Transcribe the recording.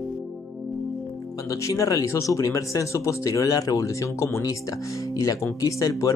Cuando China realizó su primer censo posterior a la Revolución Comunista y la conquista del poder.